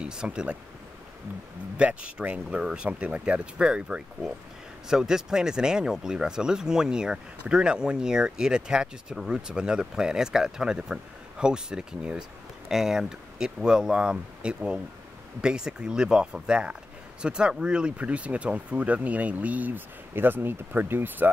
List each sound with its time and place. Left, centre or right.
0.0 s speech: centre
1.8 s speech: centre